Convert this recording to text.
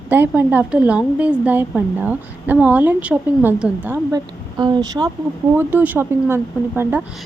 ದಾಯೆ ಪಂಡ after long days, ದಾಯೆ ಪಂಡ ನಮ ಆನ್ಲೈನ್ ಶಾಪಿಂಗ್ ಮಲ್ತೊಂತ, ಬಟ್ ಶಾಪ್ ಪೋದು ಶಾಪಿಂಗ್ ಮನ್ಪುನಿ ಪಂಡ.